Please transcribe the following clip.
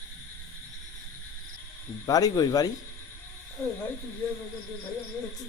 বাড়ি কই বাড়ি? ভাই।